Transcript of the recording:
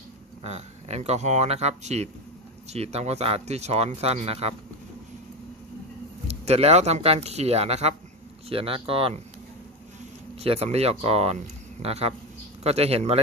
แอลกอฮอล์นะครับฉีดทำความสะอาดที่ช้อนสั้นนะครับ เสร็จแล้วทำการเขี่ยนะครับเขี่ยหน้าก้อน เขี่ยสำลีออกก่อนนะครับก็จะเห็นเมล็ด